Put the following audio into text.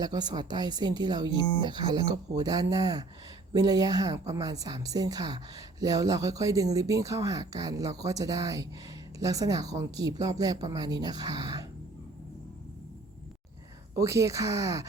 แล้วก็สอดใต้เส้นที่เราหยิบนะคะ แล้วก็โผล่ด้านหน้า เว้นระยะห่างประมาณ 3 เส้นค่ะ แล้วเราค่อยๆ ดึงริบบิ้นเข้าหากัน เราก็จะได้ ลักษณะของกลีบรอบแรกประมาณนี้นะคะ โอเคค่ะ